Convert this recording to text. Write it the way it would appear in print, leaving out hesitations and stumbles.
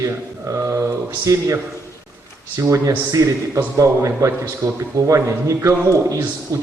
В семьях сегодня сиріт і позбавлених батьківського піклування, никого из.